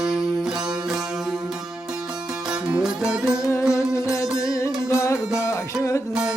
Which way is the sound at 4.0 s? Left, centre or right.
Left.